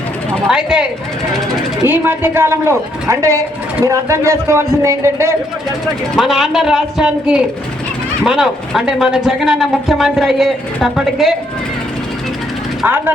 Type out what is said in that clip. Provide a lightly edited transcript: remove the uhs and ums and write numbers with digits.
అయితే ఈ మధ్య కాలంలో అంటే మీరు అర్థం చేసుకోవాల్సింది ఏంటంటే, మన ఆంధ్ర రాష్ట్రానికి మన జగనన్న ముఖ్యమంత్రి అయ్యేటప్పటికే ఆంధ్ర